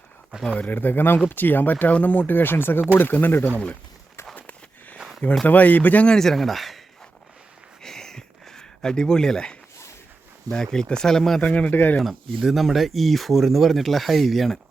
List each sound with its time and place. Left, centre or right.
0.5 s speech: left
4.4 s a sound: left
4.9 s a sound: centre
5.5 s speech: left
6.1 s speech: centre
7.8 s a sound: centre
10.5 s speech: centre
11.4 s speech: left
11.7 s speech: left
12.0 s speech: centre